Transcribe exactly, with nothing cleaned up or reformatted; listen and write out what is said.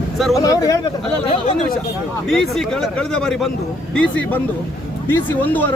Sir, ಒಂದು ಅಲ್ಲ, ಅಲ್ಲ, ಒಂದು ನಿಮಿಷ. ಡಿ ಸಿ ಕಳೆದ ಬಾರಿ ಬಂದು, ಡಿ ಸಿ ಬಂದು, ಡಿ ಸಿ ಒಂದು ವಾರ.